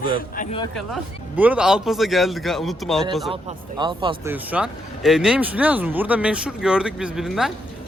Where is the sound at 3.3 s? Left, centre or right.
Centre.